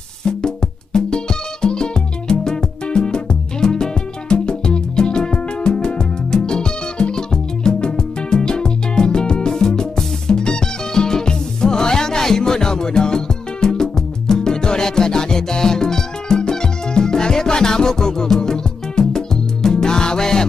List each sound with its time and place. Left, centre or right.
0.2 s music: centre